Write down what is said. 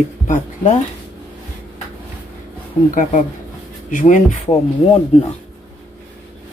Pat la pou m kapab jwenn fòm wond nan.